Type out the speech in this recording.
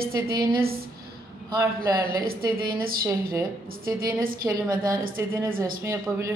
İstediğiniz harflerle, istediğiniz şehri, istediğiniz kelimeden istediğiniz resmi yapabilirsiniz.